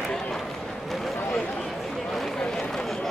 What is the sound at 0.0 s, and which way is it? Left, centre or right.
Run, centre.